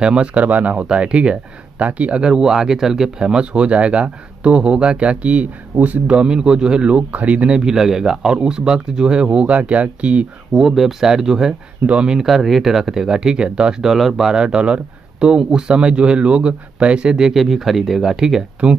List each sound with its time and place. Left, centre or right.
0.0 s speech: right
7.5 s speech: centre
10.5 s speech: centre
11.8 s speech: right
12.2 s speech: centre
14.4 s speech: centre
18.6 s speech: right